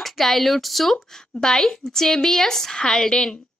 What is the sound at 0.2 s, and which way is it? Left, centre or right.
A woman's voice, centre.